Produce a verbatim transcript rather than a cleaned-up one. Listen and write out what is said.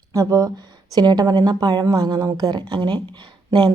അപ്പോൾ സിനുവേട്ടൻ പറയുന്ന പഴം വാങ്ങാം നമുക്ക്. അങ്ങനെ.